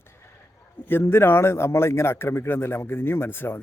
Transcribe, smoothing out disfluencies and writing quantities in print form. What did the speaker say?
എന്തിനാണ് നമ്മളെ ഇങ്ങനെ ആക്രമിക്കണമെന്നല്ല നമുക്ക് ഇനിയും മനസ്സിലാവുന്നത്.